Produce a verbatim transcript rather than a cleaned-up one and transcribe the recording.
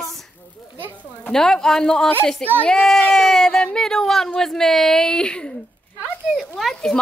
This one. No, I'm not artistic. Yeah, the middle one was me. How did, why did